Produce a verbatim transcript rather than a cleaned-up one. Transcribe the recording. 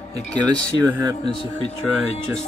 Okay, let's see what happens if we try just